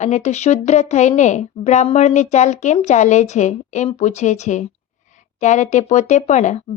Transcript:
અને તું શૂદ્ર થઈને બ્રાહ્મણની ચાલ કેમ ચાલે છે એમ પૂછે છે. ત્યારે તે પોતે પણ.